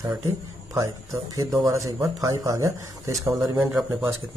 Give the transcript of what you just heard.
35। तो फिर दोबारा से एक बार 5 आ गया, तो इसका मतलब रिमाइंडर अपने पास कितना।